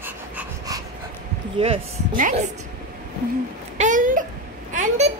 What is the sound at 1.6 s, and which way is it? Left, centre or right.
Speech, right.